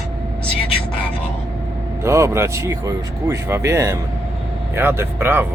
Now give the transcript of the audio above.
Zjedź w prawo. Dobra, cicho już, kuźwa, wiem. Jadę w prawo.